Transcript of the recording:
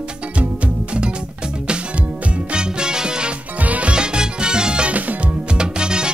(no speech)